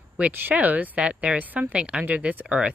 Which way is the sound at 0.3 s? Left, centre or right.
Right.